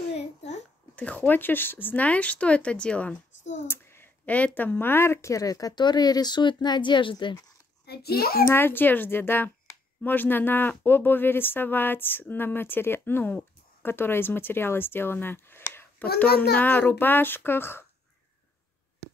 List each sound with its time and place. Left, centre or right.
0.9 s speech: centre
3.6 s a sound: left
4.6 s speech: left
8.5 s speech: left